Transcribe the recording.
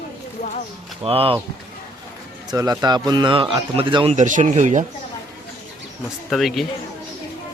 Wow. चल, आता आपण आतमध्ये जाऊन दर्शन घेऊया मस्तपैकी.